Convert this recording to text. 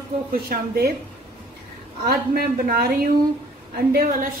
को खुशामदीद। आज मैं बना रही हूँ अंडे वाला।